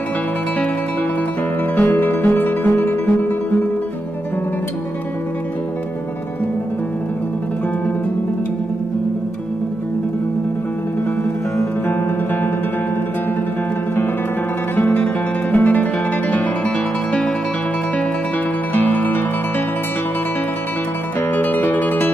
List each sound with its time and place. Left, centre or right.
1.8 s music: left
2.7 s guitar: left
14.8 s guitar: left
18.7 s music: left
21.4 s music: left